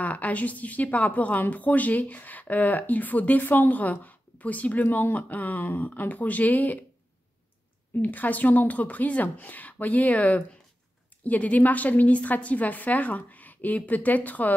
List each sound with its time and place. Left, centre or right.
0.0 s a woman's voice: left
8.0 s a woman's voice: left